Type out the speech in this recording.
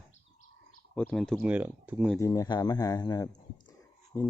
บ่แม่นทุกมื้อดอก ทุกมื้อที่แม่ค้ามาหานะครับ มี